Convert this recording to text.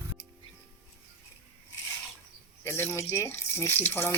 তেলের মধ্যে মেথি ফোড়ন।